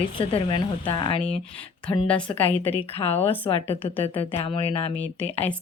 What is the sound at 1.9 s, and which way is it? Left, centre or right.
Speech, centre.